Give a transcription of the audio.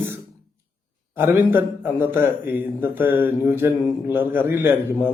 അരവിന്ദൻ അന്നത്തെ ഇന്നത്തെ ന്യൂജൻ പിള്ളേർക്ക് അറിയില്ലായിരിക്കും.